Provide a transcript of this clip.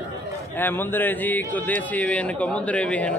اے مندرے جی، کوئی دیسی وی ہن، کوئی مندرے وی ہن۔